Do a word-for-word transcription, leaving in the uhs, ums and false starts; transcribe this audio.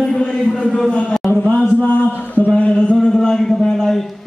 हाम्रो माझमा तपाईँहरूलाई रचाउनको लागि तपाईँहरूलाई।